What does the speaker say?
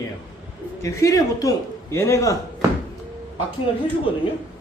이렇게 휠에 보통 얘네가 마킹을 해주거든요.